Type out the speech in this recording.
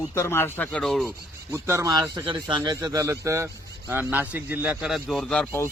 उत्तर महाराष्ट्राकडे वळू. उत्तर महाराष्ट्राकडे सांगायचं झालं तर नाशिक जिल्ह्याकडे जोरदार पाऊस.